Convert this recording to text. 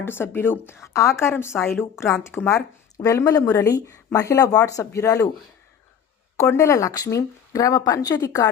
సభ్యులు ఆకారం సాయిలు, క్రాంతికుమార్, వెల్మల మురళి, మహిళా వార్డు సభ్యురాలు కొండల లక్ష్మి, గ్రామ పంచాయతీ.